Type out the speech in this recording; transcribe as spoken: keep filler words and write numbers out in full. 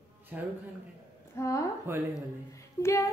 शाहरुख खान का। हाँ। होले होले। यस।